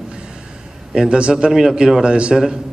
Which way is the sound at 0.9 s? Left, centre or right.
Right.